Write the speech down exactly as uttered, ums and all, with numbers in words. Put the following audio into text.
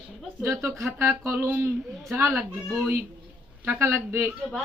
যত খাতা কলম যা লাগবে, বই, টাকা লাগবে।